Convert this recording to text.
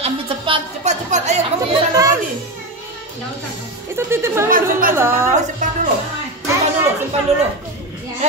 Ambil cepat, cepat, cepat. Ayo kamu ke sana lagi. Itu titip mami dulu loh. Simpan dulu. Simpan dulu, simpan dulu.